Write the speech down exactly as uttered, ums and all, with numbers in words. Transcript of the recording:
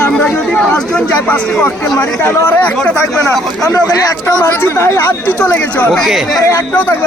আমরা যদি পাঁচজন যাই, পাঁচটি ককটেল মারি, তাহলে আর একটা থাকবে না। আমরা ওখানে একটা মারছি, তাই আটটি চলে গেছে। ওকে। আর একটাও থাকবে।